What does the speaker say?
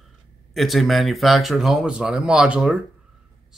It's a manufactured home. It's not a modular.